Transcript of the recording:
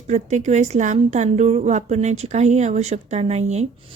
प्रत्येक वेळेस लांब तांदूळ वापरण्याची काही आवश्यकता नाही आहे.